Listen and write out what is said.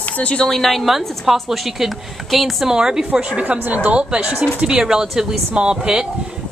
Since she's only 9 months, it's possible she could gain some more before she becomes an adult, but she seems to be a relatively small pit.